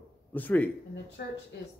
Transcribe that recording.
Let's read. And the church is